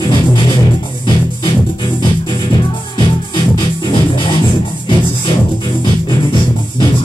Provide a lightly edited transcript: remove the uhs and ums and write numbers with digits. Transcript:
When the acid hits your soul, it makes you lose.